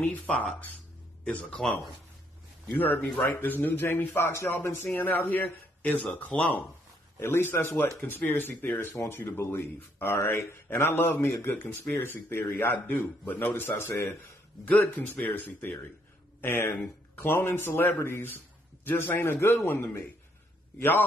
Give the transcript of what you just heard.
Jamie Foxx is a clone. You heard me right. This new Jamie Foxx y'all been seeing out here is a clone. At least that's what conspiracy theorists want you to believe, all right? And I love me a good conspiracy theory, I do. But notice I said good conspiracy theory. And cloning celebrities just ain't a good one to me. Y'all